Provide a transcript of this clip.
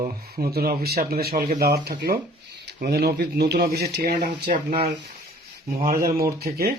নতুন অফিসে আপনাদের সকলকে দাওয়াত থাকলো। আমাদের নতুন অফিসের ঠিকানাটা হচ্ছে আপনার মহারাজার মোড় থেকে।